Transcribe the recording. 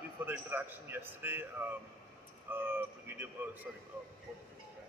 For the interaction yesterday, Brigadier, sorry, what